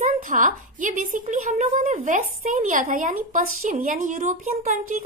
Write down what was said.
था ये बेसिकली हम लोगों ने वेस्ट से ही लिया था, यानी पश्चिम, यानी यूरोपियन कंट्री।